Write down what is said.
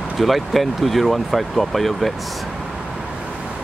July 10, 2015, Toa Payoh Vets.